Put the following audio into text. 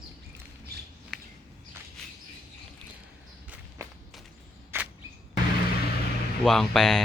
วางแป